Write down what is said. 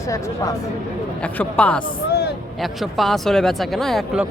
105। 105 হলে বেচা কেনা, 1 লক্ষ।